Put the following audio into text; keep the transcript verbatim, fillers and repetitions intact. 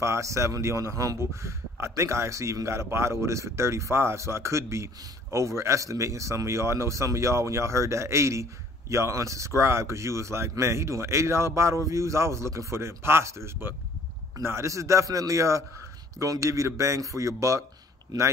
seventy on the Humble. I think I actually even got a bottle of this for thirty-five, so I could be overestimating some of y'all. I know some of y'all, when y'all heard that eighty, y'all unsubscribed because you was like, man, he doing eighty dollar bottle reviews? I was looking for the imposters, but nah, this is definitely uh gonna give you the bang for your buck. Nice.